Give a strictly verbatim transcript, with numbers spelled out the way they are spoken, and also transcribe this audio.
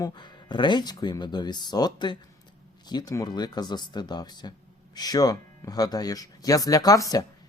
Редьку і медові соти. Кіт Мурлика застидався. Що, гадаєш, я злякався?